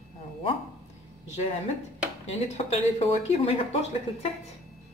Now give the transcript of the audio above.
ها هو جامد، يعني تحط عليه الفواكه وما يهبطوش لك لتحت.